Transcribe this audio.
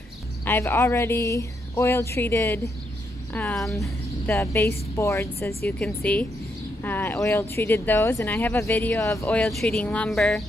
I've already oil treated the baseboards, as you can see. I oil treated those, and I have a video of oil treating lumber.